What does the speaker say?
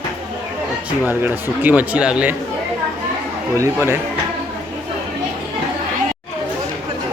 मच्छी मार्केट आहे. सुकी मच्छी लागले, कोली पण आहे.